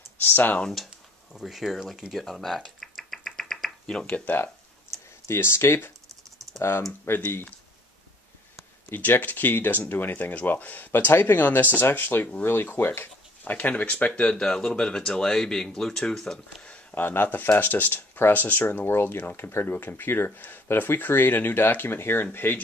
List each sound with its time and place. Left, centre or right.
0.2 s speech: left
1.4 s speech: centre
2.8 s a sound: centre
3.8 s speech: left
4.9 s clicking: centre
5.3 s speech: left
8.9 s speech: left
13.4 s speech: left
14.3 s speech: centre
16.9 s speech: left